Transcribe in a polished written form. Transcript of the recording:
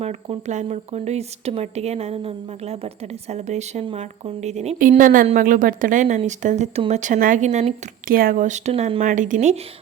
ಮಾಡ್ಕೊಂಡು ಪ್ಲ್ಯಾನ್ ಮಾಡಿಕೊಂಡು ಇಷ್ಟು ಮಟ್ಟಿಗೆ ನಾನು ನನ್ನ ಮಗಳ ಬರ್ತಡೇ ಸೆಲೆಬ್ರೇಷನ್ ಮಾಡ್ಕೊಂಡಿದ್ದೀನಿ. ಇನ್ನು ನನ್ನ ಮಗಳು ಬರ್ತಡೇ ನಾನು ಇಷ್ಟಂದರೆ ತುಂಬ ಚೆನ್ನಾಗಿ ನನಗೆ ತೃಪ್ತಿ ಆಗುವಷ್ಟು ನಾನು ಮಾಡಿದ್ದೀನಿ.